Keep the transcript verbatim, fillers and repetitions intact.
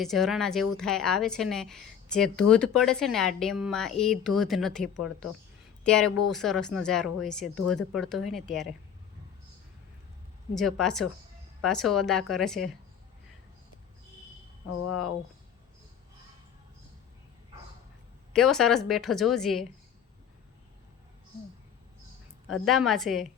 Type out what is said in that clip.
ઝરણા જેવું થાય આવે છે ને, જે ધોધ પડે છે ને આ ડેમમાં, એ ધોધ નથી પડતો ત્યારે બહુ સરસ નજારો હોય છે, ધોધ પડતો હોય ને ત્યારે. જો પાછો પાછો અદા કરે છે. વાવ, કેવો સરસ બેઠો જોજે, અદામાં છે.